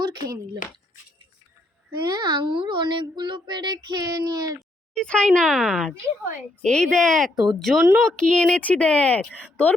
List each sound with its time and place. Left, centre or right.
0.0 s speech: right
2.0 s a child's voice: right
4.9 s speech: centre
5.5 s speech: centre
6.6 s speech: centre